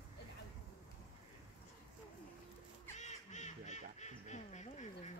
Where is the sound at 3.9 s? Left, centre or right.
Left.